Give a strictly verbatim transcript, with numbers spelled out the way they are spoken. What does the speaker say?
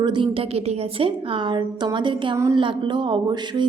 পুরো দিনটা কেটে গেছে। আর তোমাদের কেমন লাগলো অবশ্যই।